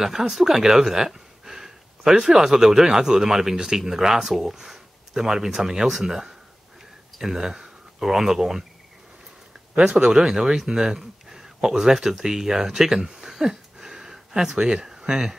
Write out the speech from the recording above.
I still can't get over that. I just realised what they were doing. I thought they might have been just eating the grass, or there might have been something else or on the lawn. But that's what they were doing. They were eating what was left of the chicken. That's weird. Yeah.